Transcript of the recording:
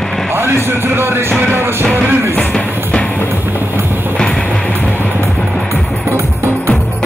Ali Sürtür kardeşime bir alkış alabilir miyiz?